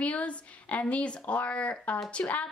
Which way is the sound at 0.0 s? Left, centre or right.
Left.